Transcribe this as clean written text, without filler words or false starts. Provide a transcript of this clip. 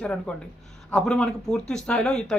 అనుకోండి, అప్పుడు మనకు పూర్తి స్థాయిలో ఈ